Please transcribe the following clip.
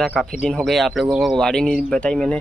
काफ़ी दिन हो गए आप लोगों को वाड़ी नहीं बताई मैंने।